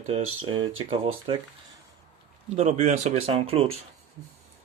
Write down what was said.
Też ciekawostek. Dorobiłem sobie sam klucz.